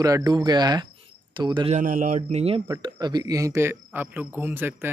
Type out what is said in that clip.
पूरा डूब गया है, तो उधर जाना अलाउड नहीं है, बट अभी यहीं पे आप लोग घूम सकते हैं।